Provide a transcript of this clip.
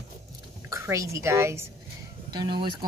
Crazy, guys. Don't know what's going